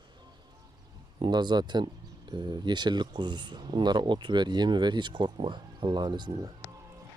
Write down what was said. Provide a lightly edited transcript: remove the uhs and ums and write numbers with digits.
Bunlar zaten yeşillik kuzusu. Bunlara ot ver, yemi ver, hiç korkma Allah'ın izniyle.